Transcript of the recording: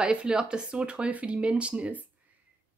Zweifle, ob das so toll für die Menschen ist.